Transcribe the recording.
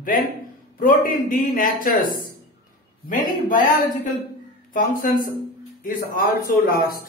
When protein denatures, many biological functions is also lost.